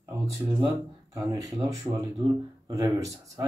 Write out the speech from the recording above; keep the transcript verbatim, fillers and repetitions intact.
აუცილებლად განვიხილავ შუალედურ რევერსსაც.